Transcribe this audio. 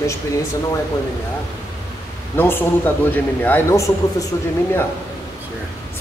Minha experiência não é com MMA, não sou lutador de MMA e não sou professor de MMA. Certo.